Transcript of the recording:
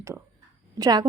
Dragon.